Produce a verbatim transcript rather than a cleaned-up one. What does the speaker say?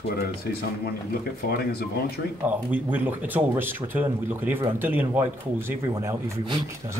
Twitter, is he someone you look at fighting as a voluntary? Oh, we, we look. It's all risk return. We look at everyone. Dillian Whyte calls everyone out every week, doesn't